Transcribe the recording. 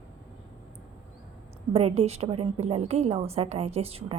Bread ఇష్టపడిన పిల్లలకి ఇలా ఒకసారి ట్రై చేసి చూడండి.